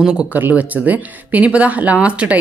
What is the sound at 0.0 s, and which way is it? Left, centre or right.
A woman's voice, centre.